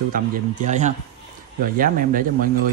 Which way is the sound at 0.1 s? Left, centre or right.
Right.